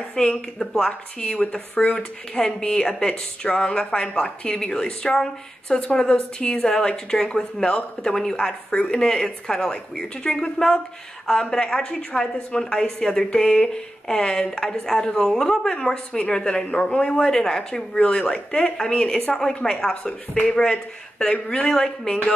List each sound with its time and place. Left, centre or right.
0.1 s a woman's voice: centre
1.2 s a woman's voice: left; by 22.2 s centre